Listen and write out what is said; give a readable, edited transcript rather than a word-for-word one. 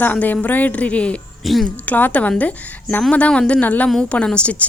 அந்த எம்ப்ராய்டரி கிளாத்தை வந்து நம்ம தான் வந்து நல்லா மூவ் பண்ணணும். ஸ்டிச்.